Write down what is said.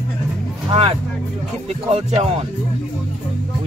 Hard to keep the culture on.